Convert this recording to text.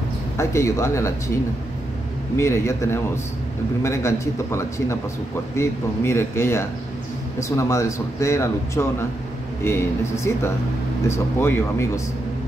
Hay que ayudarle a la China. Mire, ya tenemos el primer enganchito para la China, para su cuartito. Mire que ella es una madre soltera, luchona, y necesita de su apoyo, amigos.